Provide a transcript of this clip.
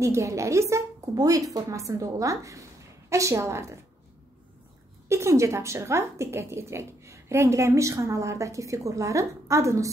Digərləri isə kuboid formasında olan əşyalardır. İkinci tapşırığa diqqət yetirək. Rənglənmiş xanalardakı fiqurların adını